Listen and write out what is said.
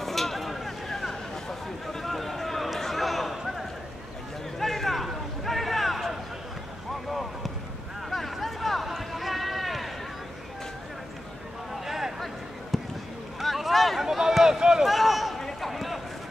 Vamos, Pablo, solo.